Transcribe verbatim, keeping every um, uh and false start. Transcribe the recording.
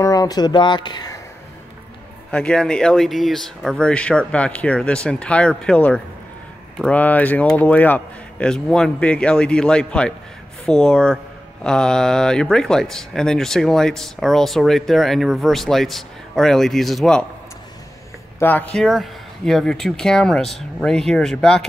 Around to the back, again, the L E Ds are very sharp back here. This entire pillar rising all the way up is one big L E D light pipe for, uh, your brake lights, and then your signal lights are also right there, and your reverse lights are L E Ds as well. Back here, you have your two cameras. Right here is your back